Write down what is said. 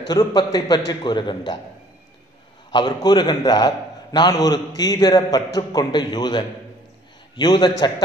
திருப்பத்தை பற்றி கூறுகின்றார். அவர் கூறுகின்றார், நான் ஒரு தீவிர பற்றுக்கொண்ட யூதன். யூத சட்ட